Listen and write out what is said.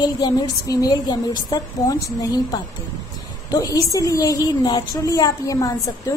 Gametes female gametes तक पहुंच नहीं पाते। तो इसलिए ही नेचुरली आप ये मान सकते हो।